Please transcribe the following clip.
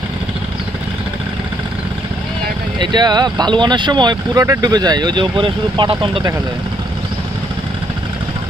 এটা বালু আনার সময় পুরোটা ডুবে যায়, ওই যে উপরে শুধু পাটাতনটা দেখা যায়।